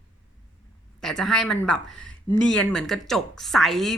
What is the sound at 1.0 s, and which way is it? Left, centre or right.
Speech, centre.